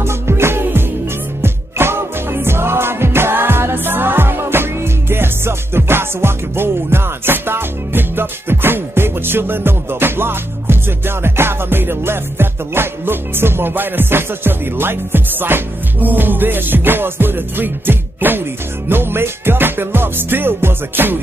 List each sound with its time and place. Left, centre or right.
0.0 s music: right